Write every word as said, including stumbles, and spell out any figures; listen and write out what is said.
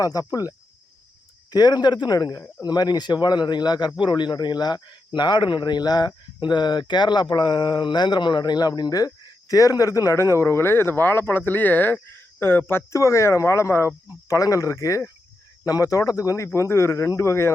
தப்பு இல்லை. தேர்ந்தெடுத்து நடுங்க. இந்த மாதிரி நீங்கள் செவ்வாழை நடுறீங்களா, கற்பூரவள்ளி நடுறீங்களா, நாடு நடுறீங்களா, இந்த கேரளா பழம் நேந்திரம் பழம் நடுறீங்களா அப்படின்ட்டு தேர்ந்தெடுத்து நடுங்க உறவுகளே. இந்த வாழைப்பழத்துலேயே பத்து வகையான வாழை ம பழங்கள் இருக்குது. நம்ம தோட்டத்துக்கு வந்து இப்போ வந்து ஒரு ரெண்டு வகையான.